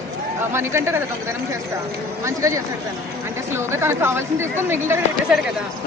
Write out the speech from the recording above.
మణికంఠ కదా దొంగతనం చేస్తా, మంచిగా చేశాడు తను. అంటే స్లోగా తనకు కావాల్సింది తీసుకొని మిగిలిన దగ్గర పెట్టేశాడు కదా.